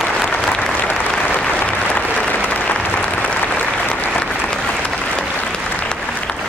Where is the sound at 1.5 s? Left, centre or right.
Left.